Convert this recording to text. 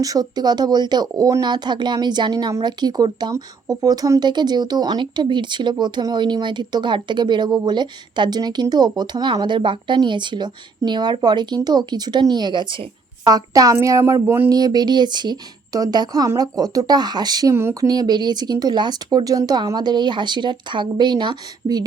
সত্যি কথা বলতে ও না থাকলে আমি জানি না আমরা কী করতাম। ও প্রথম থেকে যেহেতু অনেকটা ভিড় ছিল প্রথমে ওই নিমাইতীর্থ ঘাট থেকে বেরোবো বলে, তার জন্য কিন্তু ও প্রথমে আমাদের বাঘটা নিয়েছিল। নেওয়ার পরে কিন্তু ও কিছুটা নিয়ে গেছে। বাঘটা আমি আর আমার বোন নিয়ে বেরিয়েছি। তো দেখো আমরা কতটা হাসি মুখ নিয়ে বেরিয়েছি, কিন্তু লাস্ট পর্যন্ত আমাদের এই হাসিটা থাকবেই না। ভিডিও।